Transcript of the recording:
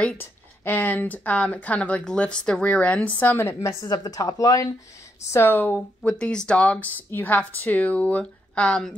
And it kind of like lifts the rear end some and it messes up the top line. So with these dogs, you have to,